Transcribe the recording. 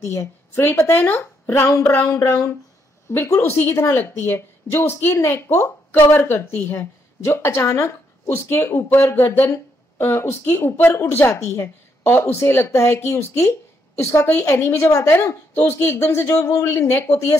है। फ्रिल पता है ना, round round round, बिल्कुल उसी की तरह लगती है, जो उसकी नेक को कवर करती है, जो अचानक उसके ऊपर गर्दन उसकी ऊपर उठ जाती है और उसे लगता है कि उसका कोई एनिमी जब आता है ना तो उसकी एकदम से जो वो वाली नेक होती है।